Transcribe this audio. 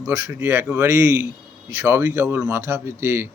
ভারতবর্ষ যে একেবারেই সবই কেবল মাথা পেতে।